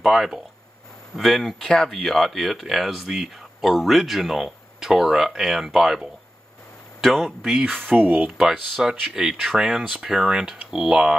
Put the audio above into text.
Bible. Then caveat it as the original Torah and Bible. Don't be fooled by such a transparent lie.